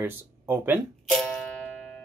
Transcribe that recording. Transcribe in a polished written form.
Open.